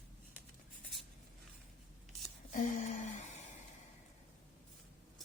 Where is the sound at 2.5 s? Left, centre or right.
Left.